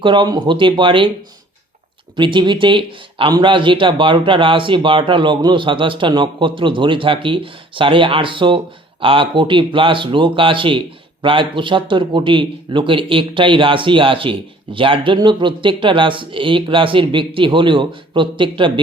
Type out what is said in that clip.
হতে পারে। পৃথিবীতে আমরা যেটা 12টা রাশি, 12টা লগ্ন, 27টা নক্ষত্র ধরে থাকি, 850 কোটি প্লাস লোক আছে, প্রায় 75 কোটি লোকের একটাই রাশি আছে, যার জন্য প্রত্যেকটা রাশি এক রাশির ব্যক্তি হলেও প্রত্যেকটা।